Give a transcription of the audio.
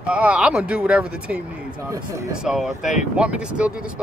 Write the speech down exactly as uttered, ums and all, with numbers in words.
Uh, I'm gonna do whatever the team needs, honestly. So if they want me to still do the